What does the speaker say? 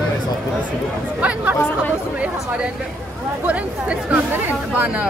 Այն մարդս համոզում էի համարյա, որ այն սենց կադրեր են բանը։